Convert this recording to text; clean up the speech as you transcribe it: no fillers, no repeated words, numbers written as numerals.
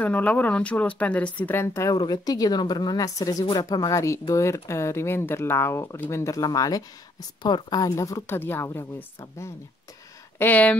Che non lavoro, non ci volevo spendere questi 30 euro che ti chiedono per non essere sicura e poi magari dover rivenderla o rivenderla male. È sporco. Ah, è la frutta di Aurea questa, bene.